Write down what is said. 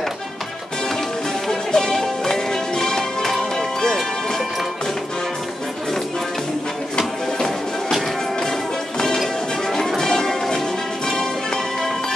Where is he? Oh, good.